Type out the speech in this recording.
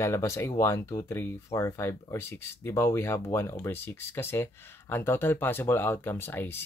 Lalabas ay 1, 2, 3, 4, 5, or 6. Di ba we have 1 over 6 kasi ang total possible outcomes ay